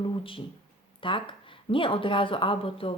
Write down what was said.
Ludzi, tak? Nie od razu, albo to.